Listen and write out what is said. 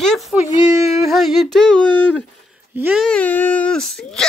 Get for you. How you doing? Yes.